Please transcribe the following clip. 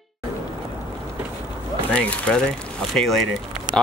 Thanks, brother. I'll pay you later.